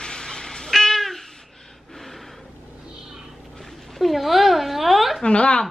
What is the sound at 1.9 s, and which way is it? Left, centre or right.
Gasp, centre.